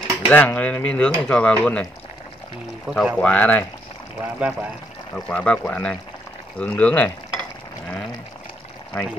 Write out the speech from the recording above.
Rang lên mới nướng thì cho vào luôn này. Thảo quả này. Quả ba quả. Thảo quả ba quả này. Gừng nướng này. Đấy. Hành.